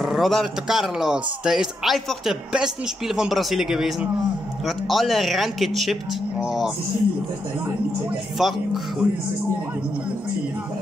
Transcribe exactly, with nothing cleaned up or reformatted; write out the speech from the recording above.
Roberto Carlos, der ist einfach der beste Spieler von Brasilien gewesen. Er hat alle reingechippt. Oh. Fuck.